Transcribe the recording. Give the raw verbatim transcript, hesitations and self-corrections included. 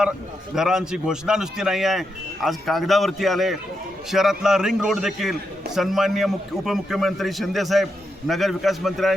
घरांची घोषणा नुसती नाही आहे, आज कागदावरती आले. शहरातला रिंग रोड देखील सन्माननीय मुख्य उपमुख्यमंत्री शिंदेसाहेब, नगर विकास मंत्री.